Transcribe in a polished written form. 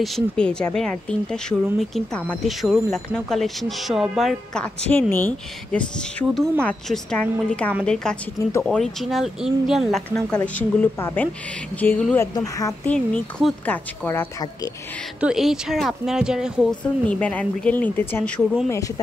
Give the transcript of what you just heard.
Collection পেয়ে যাবেন। আর তিনটা শোরুমে কিন্তু আমাদের শোরুম লখনৌ কালেকশন সবার কাছে নেই, যে শুধুমাত্র ইস্টার্ন মল্লিকা আমাদের কাছে কিন্তু অরিজিনাল ইন্ডিয়ান লখনৌ কালেকশনগুলো পাবেন, যেগুলো একদম হাতের নিখুঁত কাজ করা থাকে। তো এছাড়া আপনারা যারা হোলসেল নেবেন অ্যান্ড রিটেল নিতে চান শোরুমে এসে।